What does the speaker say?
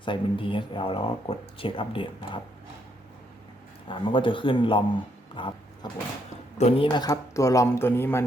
ใส่เป็น THL แล้วก็กดเช็คอัปเดตนะครับ มันก็จะขึ้น ROM นะครับครับผมตัวนี้นะครับตัว ROM ตัวนี้มัน